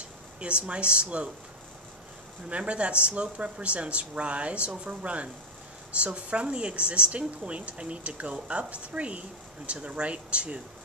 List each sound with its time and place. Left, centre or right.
0.4 s speech: right
2.5 s speech: right